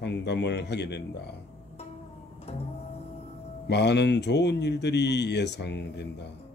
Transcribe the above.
상담을 하게 된다. 많은 좋은 일들이 예상된다.